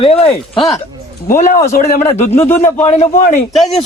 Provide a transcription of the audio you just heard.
Way ભાઈ. હા. બોલાવો છોડીને, હમણાં દૂધનું દૂધ ને પાણીનું પાણી. ચાલજે.